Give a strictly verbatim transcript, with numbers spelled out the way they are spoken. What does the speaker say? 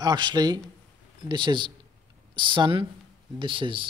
Actually, this is sun, this is.